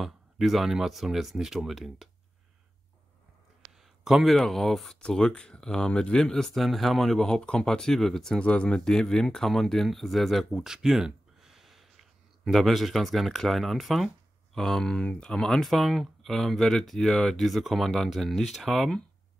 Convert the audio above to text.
Diese Animation jetzt nicht unbedingt. Kommen wir darauf zurück, mit wem ist denn Hermann überhaupt kompatibel, beziehungsweise mit wem kann man den sehr, sehr gut spielen? Und da möchte ich ganz gerne klein anfangen. Am Anfang werdet ihr diese Kommandantin nicht haben.